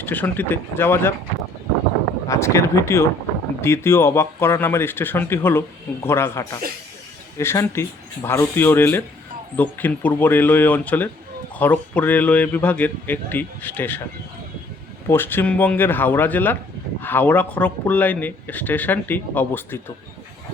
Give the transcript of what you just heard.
স্টেশনটিতে যাওয়া যাক। আজকের ভিডিওর দ্বিতীয় অবাক করা নামের স্টেশনটি হলো ঘোড়াঘাটা। স্টেশনটি ভারতীয় রেলের দক্ষিণ পূর্ব রেলওয়ে অঞ্চলের খড়গপুর রেলওয়ে বিভাগের একটি স্টেশন। পশ্চিমবঙ্গের হাওড়া জেলার হাওড়া খড়গপুর লাইনে স্টেশনটি অবস্থিত।